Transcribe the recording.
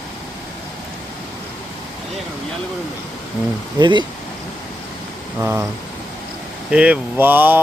ఏది? ఏ వా.